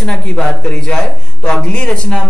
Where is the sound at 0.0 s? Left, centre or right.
Centre.